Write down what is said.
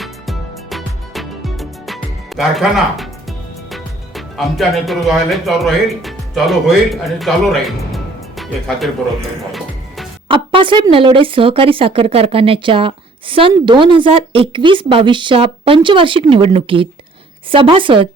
कारखाना आमच्या नेतृत्वाखाली चालू राहील, चालू होईल आणि चालू राहील, हे खात्रीपूर्वक मी. आप्पासाहेब नलवडे सहकारी साखर कारखान्याच्या सन 2021-22च्या पंचवार्षिक निवडणुकीत सभासद.